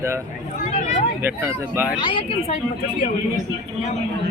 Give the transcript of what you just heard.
બેઠા છે બહાર.